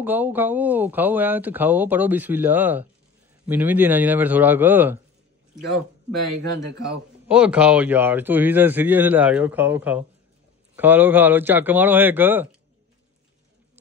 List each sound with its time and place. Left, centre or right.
0.0 s speech: centre
6.6 s speech: right
7.2 s speech: centre